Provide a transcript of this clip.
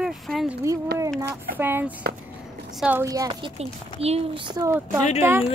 Were friends. We were not friends. So yeah, if you think you still thought that.